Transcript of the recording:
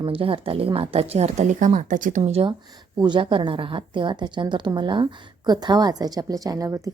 म्हणजे हरतालिका माताची तुम्ही जेव्हा पूजा करणार आहात तेव्हा त्याच्यानंतर तुम्हाला कथा वाचायची. आपल्या चॅनलवरती.